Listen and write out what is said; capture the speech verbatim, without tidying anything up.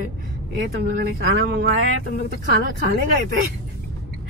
ये तुम लोगों ने खाना मंगवाया है, तुम लोग तो खाना खाने गए थे।